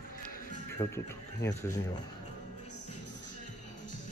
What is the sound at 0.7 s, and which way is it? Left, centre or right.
Speech, centre.